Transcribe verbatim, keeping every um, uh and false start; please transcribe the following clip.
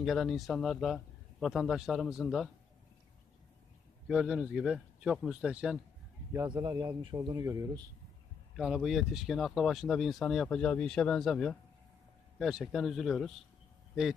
Gelen insanlar da, vatandaşlarımızın da gördüğünüz gibi çok müstehcen yazılar yazmış olduğunu görüyoruz. Yani bu yetişkin, aklı başında bir insanın yapacağı bir işe benzemiyor. Gerçekten üzülüyoruz. Eğitim.